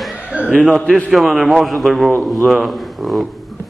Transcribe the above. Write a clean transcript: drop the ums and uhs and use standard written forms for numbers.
И натискаме, не може да го.